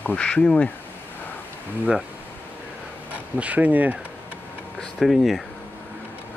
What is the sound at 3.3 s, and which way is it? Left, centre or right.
Speech, centre.